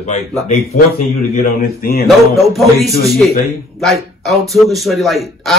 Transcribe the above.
Like they forcing you to get on this thing. No police and shit. Like, I don't took a shorty. Like, I